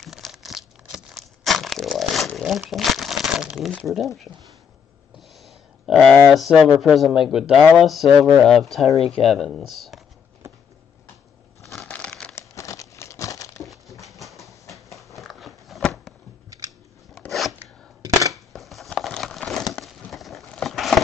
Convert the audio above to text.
Not sure why he's redemption, but he's redemption. Silver Prism Iguodala, silver of Tyreke Evans.